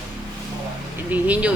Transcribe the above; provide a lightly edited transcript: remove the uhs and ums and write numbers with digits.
Hindi.